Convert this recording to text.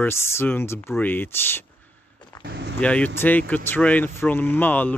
Öresund Bridge. Yeah, you take a train from Malmö.